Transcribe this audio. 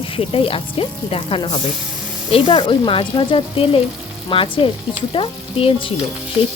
সেটাই আজকে দেখানো হবে। এইবার ওই মাছ ভাজার তেলেই মাছের কিছুটা তেল ছিল, সেই।